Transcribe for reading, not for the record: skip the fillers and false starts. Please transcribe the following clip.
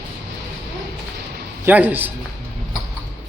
ક્યાં જઈશ?